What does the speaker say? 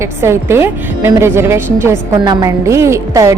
Tickets అయితే మేము reservation చేసుకున్నామండి. థర్డ్.